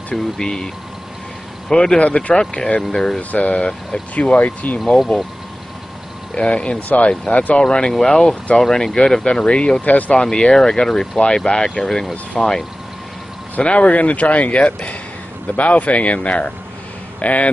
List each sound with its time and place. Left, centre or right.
0.1 s speech: centre
1.7 s speech: centre
2.0 s speech: left
3.2 s speech: left
6.3 s speech: left
7.6 s speech: centre
10.1 s speech: centre
13.6 s speech: left